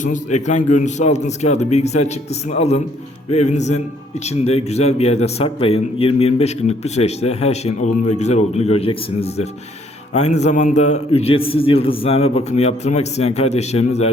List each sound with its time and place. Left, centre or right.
0.0 s speech: left
10.2 s speech: left